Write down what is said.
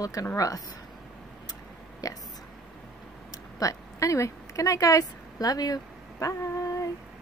Looking rough. Yes. But anyway, good night, guys. Love you. Bye.